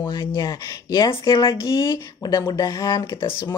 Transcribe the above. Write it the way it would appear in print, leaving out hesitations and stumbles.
Semuanya. Ya, sekali lagi mudah-mudahan kita semua.